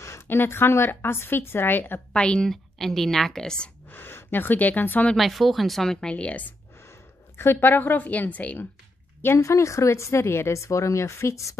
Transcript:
En dit gaan oor as fietsry 'n pyn in die nek is. Nou goed, jy kan saam met my volg en saam met my lees. Goed, paragraaf 1 sê: Een van die grootste redes waarom jou fiets